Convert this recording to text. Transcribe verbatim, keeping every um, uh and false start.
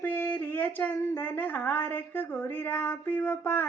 पेरिय चंदन हारक गोरीरा पिव.